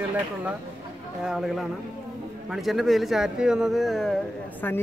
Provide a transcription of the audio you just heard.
ആയിട്ടുള്ള ആളുകളാണ്. മണിച്ചേട്ടന്റെ പേരിൽ ചാരിറ്റി വന്നത് സനി.